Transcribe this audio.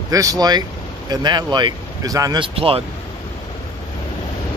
This light and that light is on this plug.